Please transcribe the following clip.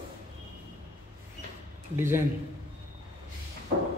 Design.